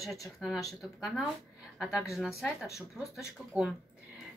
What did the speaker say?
Зашедших на наш YouTube канал, а также на сайт artshoprus.com.